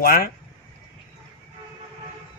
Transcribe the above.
Quá.